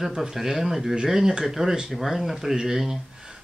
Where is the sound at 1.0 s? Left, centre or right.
Centre.